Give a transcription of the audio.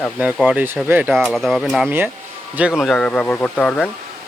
আপনার কর হিসেবে এটা আলাদাভাবে নামিয়ে যে কোনো জায়গায় ব্যবহার করতে পারবেন।